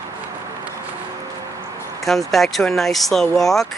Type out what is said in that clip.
Comes back to a nice slow walk.